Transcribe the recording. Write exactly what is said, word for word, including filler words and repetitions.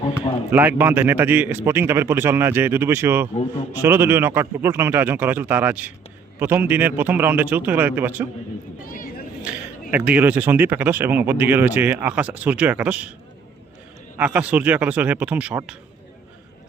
Like বাঁধ Netaji sporting ক্লাবের পরিচালনায় যে দুদিবসীয় ষোলো দলীয় নকআউট ফুটবল টুর্নামেন্টের আয়োজন করা হয়েছিল, তার আজ প্রথম দিনের প্রথম রাউন্ডের চতুর্থ খেলা দেখতে পাচ্ছ। একদিকে রয়েছে সন্দীপ একাদশ এবং অপরদিকে রয়েছে আকাশ সূর্য একাদশ। আকাশ সূর্য একাদশের হয়ে প্রথম শট।